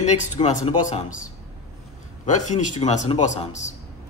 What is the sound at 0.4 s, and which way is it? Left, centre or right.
Speech, centre.